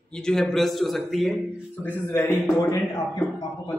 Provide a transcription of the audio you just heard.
ये जो है ब्रस्ट हो सकती है। So this is very important, आपको।